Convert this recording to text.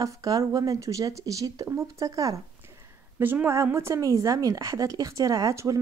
أفكار ومنتوجات جد مبتكرة. مجموعة متميزة من أحدث الاختراعات.